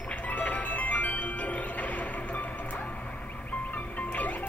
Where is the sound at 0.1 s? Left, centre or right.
Left.